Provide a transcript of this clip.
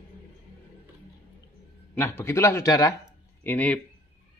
Nah, begitulah saudara. Ini.